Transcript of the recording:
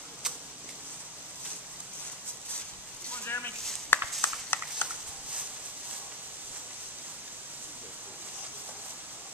Come on, Jeremy.